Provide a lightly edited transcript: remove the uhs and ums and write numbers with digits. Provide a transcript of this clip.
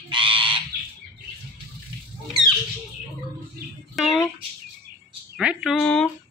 Mithu.